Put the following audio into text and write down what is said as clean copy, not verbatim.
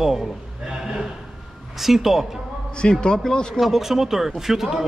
Válvula. Se entope. Se entope, lascou. Acabou com o seu motor. O filtro,